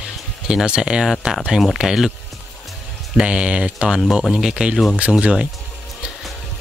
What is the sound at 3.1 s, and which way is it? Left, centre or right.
Speech, centre.